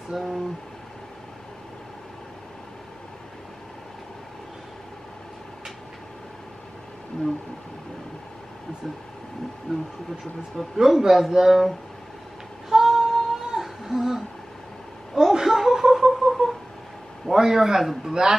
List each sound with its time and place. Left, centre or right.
0.1 s speech: centre
9.7 s speech: centre
10.8 s speech: centre
12.6 s a sound: centre
17.3 s a man's voice: centre